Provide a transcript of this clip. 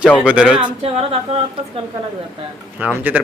अगोदरच. आमच्या घरात 11 वाजताच कलकलाक जाता. आमचे तर.